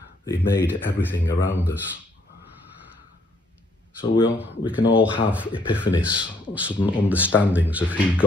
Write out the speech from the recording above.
He made everything around us. So we can all have epiphanies, sudden understandings of who